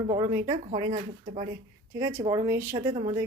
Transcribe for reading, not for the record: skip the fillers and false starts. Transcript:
বড় মেয়েটা ঘরে না ঢুকতে পারে, ঠিক আছে? বড় মেয়ের সাথে তোমাদের।